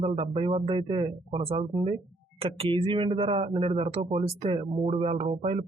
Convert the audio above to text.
70 వద్ద అయితే కొనసాగుతుంది. ఇక కేజీ వెండి ధర నిన్నటి ధరతో పోలిస్తే 3,000 రూపాయలు.